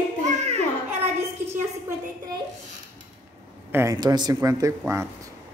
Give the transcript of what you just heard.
Ela disse que tinha 53. É, então é 54.